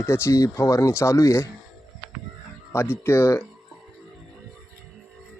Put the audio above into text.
त्याची फवारणी चालू आहे. आदित्य.